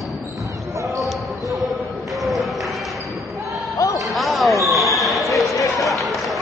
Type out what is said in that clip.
Oh!